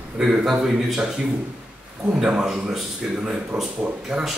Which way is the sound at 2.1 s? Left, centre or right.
Centre.